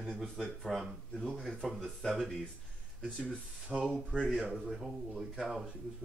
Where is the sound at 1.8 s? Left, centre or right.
Centre.